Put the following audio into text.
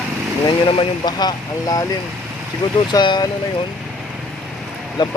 Tingnan nyo naman yung baha, ang lalim. Siguro doon sa ano na yon. Lampas.